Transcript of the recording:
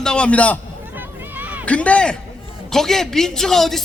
한다고 합니다. 근데 거기에 민주가 어디?